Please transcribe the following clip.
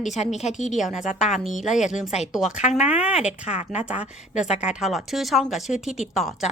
ดิฉันมีแค่ที่เดียวนะจ๊ะตามนี้แล้วอย่าลืมใส่ตัวข้างหน้าเด็ดขาดนะจ๊ะ The Sky Tarot ชื่อช่องกับชื่อที่ติดต่อจะ